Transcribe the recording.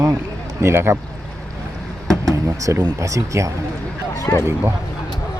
นี่แหละครับ ยกสะดุ้งปลาซิวแก้วครับสวยอีกบ่